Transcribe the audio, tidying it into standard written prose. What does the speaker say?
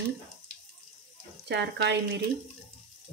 4 काळी मिरी.